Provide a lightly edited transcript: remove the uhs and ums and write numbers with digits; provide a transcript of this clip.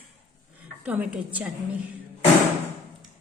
টমেটোর চাটনি।